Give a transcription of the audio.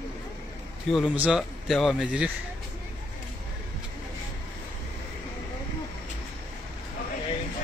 Yolumuza devam edirik.